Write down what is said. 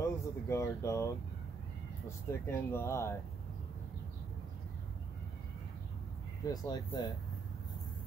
Nose of the guard dog will stick in the eye. Just like that.